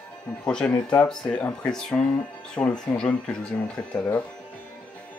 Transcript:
Donc, prochaine étape, c'est impression sur le fond jaune que je vous ai montré tout à l'heure.